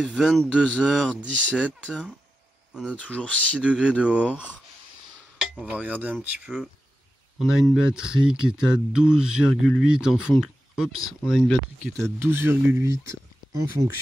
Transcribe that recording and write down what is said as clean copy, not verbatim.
22h17, on a toujours 6 degrés dehors. On va regarder un petit peu. On a une batterie qui est à 12,8 en fonction. Oups, on a une batterie qui est à 12,8 en fonction.